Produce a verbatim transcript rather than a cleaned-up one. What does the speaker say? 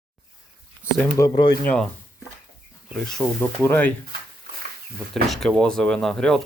Всім доброго дня. Прийшов до курей, бо трішки лазили на грядку.